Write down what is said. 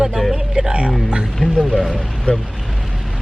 너무 힘들어요. 힘든 거야. 그러니까.